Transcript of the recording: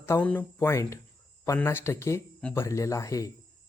57.50% भरलेला आहे.